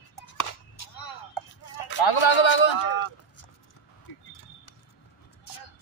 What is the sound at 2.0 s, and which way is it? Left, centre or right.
Speech, left.